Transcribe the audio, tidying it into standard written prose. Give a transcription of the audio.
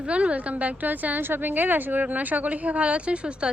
Everyone, welcome back to our channel Shopping Guide. আশা করি আপনারা সকলেই খুব ভালো আছেন, সুস্থ।